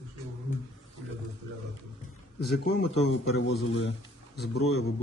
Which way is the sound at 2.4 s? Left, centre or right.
Left.